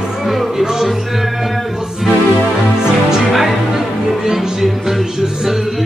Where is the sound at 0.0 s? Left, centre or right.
Centre.